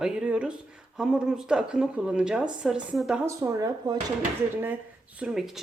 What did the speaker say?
Ayırıyoruz. Hamurumuzda akını kullanacağız. Sarısını daha sonra poğaçanın üzerine sürmek için.